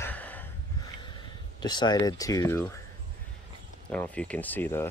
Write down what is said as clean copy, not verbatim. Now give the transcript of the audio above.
Decided to, I don't know if you can see the